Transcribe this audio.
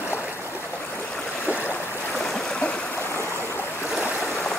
(no speech)